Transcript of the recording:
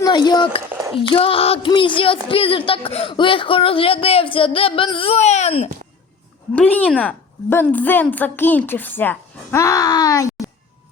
Як мій спідер так легко розрядився? Де бензин? Блін, бензин закінчився. Ай!